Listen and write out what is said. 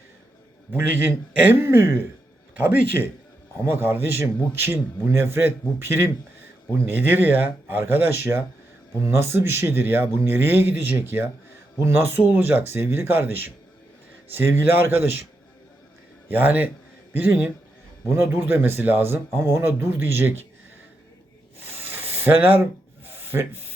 Bu ligin en büyüğü. Tabii ki. Ama kardeşim bu kin, bu nefret, bu prim, bu nedir ya arkadaş ya? Bu nasıl bir şeydir ya? Bu nereye gidecek ya? Bu nasıl olacak sevgili kardeşim? Sevgili arkadaşım. Yani birinin buna dur demesi lazım ama ona dur diyecek Fener.